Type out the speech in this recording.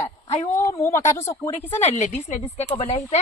আইঅ, মোৰ মতাটো চকু দেখিছে নাই? লেডিজ লেডিজকে ক'বলৈ আহিছে।